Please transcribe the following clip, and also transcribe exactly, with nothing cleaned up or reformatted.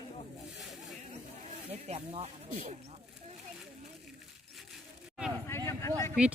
ยายแต้มเนาะ วิ